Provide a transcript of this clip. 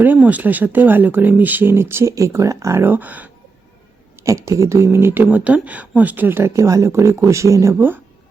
মশলার সাথে ভালো করে মিশিয়ে নিচ্ছি। এই করে আরও 1 থেকে 2 মিনিটের মতন মশলাটাকে ভালো করে কষিয়ে নেব।